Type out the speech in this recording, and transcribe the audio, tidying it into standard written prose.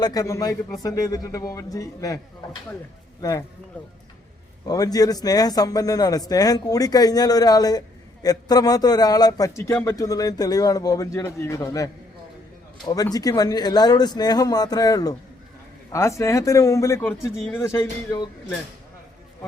ഒക്കെ നന്നായിട്ട് പ്രസന്റ് ചെയ്തിട്ടുണ്ട് ബോബൻജി, അല്ലേ? അല്ലേ? ബോബൻജി ഒരു സ്നേഹസമ്പന്നനാണ്. സ്നേഹം കൂടിക്കഴിഞ്ഞാൽ ഒരാള് എത്രമാത്രം ഒരാളെ പറ്റിക്കാൻ പറ്റും എന്നുള്ളതിന് തെളിവാണ് ബോബൻജിയുടെ ജീവിതം, അല്ലേ? ബോബൻജിക്ക് എല്ലാവരോടും സ്നേഹം മാത്രമേ ഉള്ളൂ. ആ സ്നേഹത്തിന് മുമ്പിൽ കുറച്ച് ജീവിതശൈലി അല്ലേ?